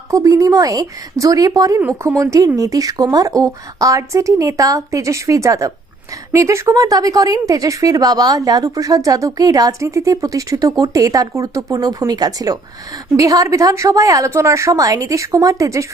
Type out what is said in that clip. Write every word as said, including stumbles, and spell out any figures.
বাক্য বিনিময়ে জড়িয়ে পড়েন মুখ্যমন্ত্রী নীতিশ কুমার ও আরজেডি নেতা তেজস্বী যাদব। নীতিশ কুমার দাবি করেন, তেজস্বীর বাবা লালু প্রসাদ যাদবকে রাজনীতিতে প্রতিষ্ঠিত করতে তার গুরুত্বপূর্ণ ভূমিকা ছিল। বিহার বিধানসভায় আলোচনার সময় নীতিশ কুমার তেজস্বী।